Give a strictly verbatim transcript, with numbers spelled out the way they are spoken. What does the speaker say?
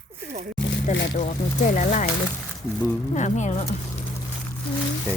แต่ละดอกนี่ใจละลายเลย บู งามแห้งเนาะ ใจ